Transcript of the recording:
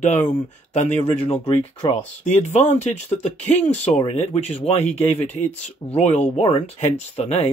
dome than the original Greek cross. The advantage that the king saw in it, which is why he gave it its royal warrant, hence the name,